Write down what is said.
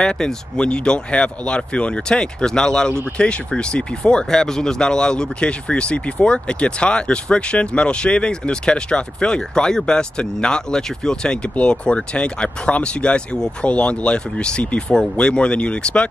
Happens when you don't have a lot of fuel in your tank. There's not a lot of lubrication for your CP4. What happens when there's not a lot of lubrication for your CP4? It gets hot, there's friction, metal shavings, and there's catastrophic failure. Try your best to not let your fuel tank get below a quarter tank. I promise you guys it will prolong the life of your CP4 way more than you'd expect.